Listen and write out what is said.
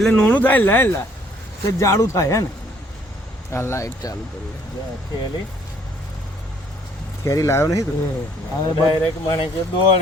એટલે નોણું થાય, લાય લા તે જાડું થાય હે ને. આ લાઈટ ચાલુ કરી. થેલી. કેરી લાવ્યો નહીં તું? હવે ડાયરેક્ટ મને કે દોડ.